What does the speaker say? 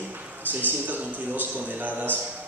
622 toneladas.